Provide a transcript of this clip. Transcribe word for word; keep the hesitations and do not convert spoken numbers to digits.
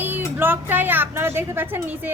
এই ব্লকটাই আপনারা দেখতে পাচ্ছেন নিচে।